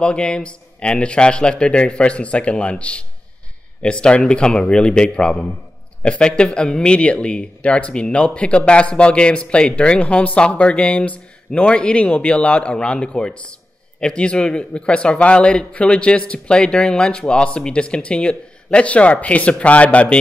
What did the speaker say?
Games and the trash left there during first and second lunch. It's starting to become a really big problem. Effective immediately, there are to be no pickup basketball games played during home softball games, nor eating will be allowed around the courts. If these requests are violated, privileges to play during lunch will also be discontinued. Let's show our Pacer pride by being